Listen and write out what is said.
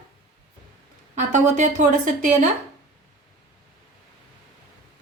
आता वतूया थोडंसं तेल.